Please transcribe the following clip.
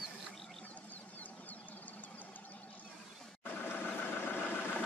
(no speech)